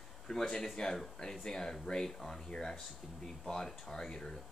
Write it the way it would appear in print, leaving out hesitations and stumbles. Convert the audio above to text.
Pretty much anything I rate on here actually can be bought at Target or